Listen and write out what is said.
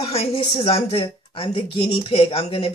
Behind this is I'm the guinea pig. I'm going to